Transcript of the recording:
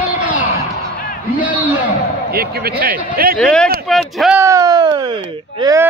एक के पीछे, एक पे 6।